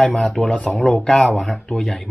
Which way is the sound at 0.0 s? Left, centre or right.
Centre.